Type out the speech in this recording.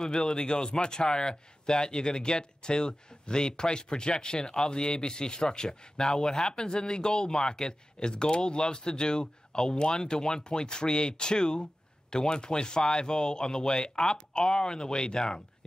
Probability goes much higher that you're going to get to the price projection of the ABC structure. Now, what happens in the gold market is gold loves to do a 1 to 1.382 to 1.50 on the way up or on the way down.